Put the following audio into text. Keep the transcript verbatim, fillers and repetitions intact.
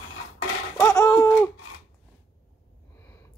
Uh-oh.